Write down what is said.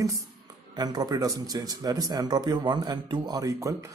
Means entropy doesn't change. That is, entropy of 1 and 2 are equal.